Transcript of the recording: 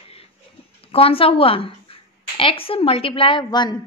कौन सा हुआ? X multiply 1।